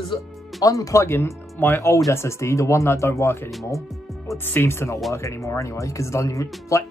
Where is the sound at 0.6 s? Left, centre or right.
Left.